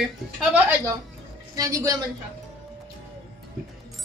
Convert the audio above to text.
Tapos ito, naligo naman siya.